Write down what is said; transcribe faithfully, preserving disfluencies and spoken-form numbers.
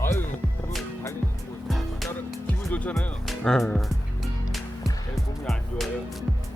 아유, 뭐 당연히 뭐 다른 기분 좋잖아요. 응. 애 몸이 안 좋아요.